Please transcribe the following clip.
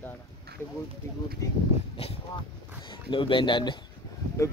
They go big. No bend that.